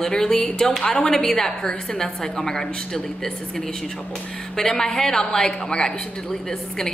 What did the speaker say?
Literally, I don't want to be that person that's like, oh my God, you should delete this, it's gonna get you in trouble. But in my head, I'm like, oh my God, you should delete this, it's gonna